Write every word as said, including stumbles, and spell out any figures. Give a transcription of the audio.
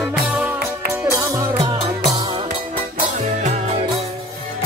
Rama Rama, Hare Hare.